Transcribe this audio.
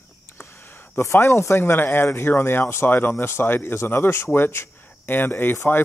The final thing that I added here on the outside on this side is another switch and a 5.